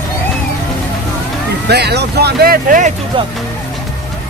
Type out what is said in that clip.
Mẹ lon tròn đấy, thế chụp được.